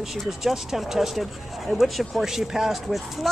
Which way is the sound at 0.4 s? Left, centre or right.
Centre.